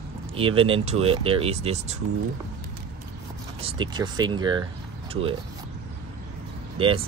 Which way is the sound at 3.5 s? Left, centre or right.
Centre.